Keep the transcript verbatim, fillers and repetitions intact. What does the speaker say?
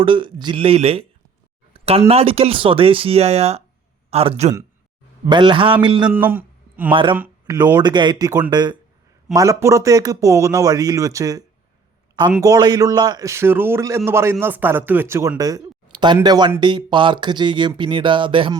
ജില്ലയിലെ കണ്ണാടിക്കൽ സ്വദേശിയായ അർജുൻ ബൽഹാമിൽ നിന്നും മരം ലോഡ് കയറ്റിക്കൊണ്ട് മലപ്പുറത്തേക്ക് പോകുന്ന വഴിയിൽ വെച്ച് അങ്കോളയിലുള്ള ഷിറൂറിൽ എന്ന് പറയുന്ന സ്ഥലത്ത് വെച്ചുകൊണ്ട് തന്റെ വണ്ടി പാർക്ക് ചെയ്യുകയും പിന്നീട് അദ്ദേഹം.